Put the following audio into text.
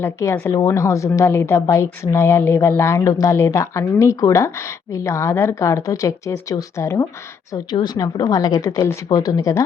వాళ్ళకి అసలు own house ఉందా లేదా, బైక్స్ ఉన్నాయా లేవా, ల్యాండ్ ఉందా లేదా అన్నీ కూడా వీళ్ళు ఆధార్ కార్డుతో చెక్ చేసి చూస్తారు. సో చూసినప్పుడు వాళ్ళకైతే తెలిసిపోతుంది కదా.